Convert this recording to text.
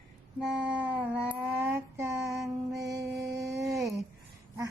น่ารักจังเลย